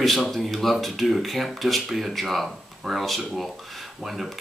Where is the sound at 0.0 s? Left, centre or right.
Centre.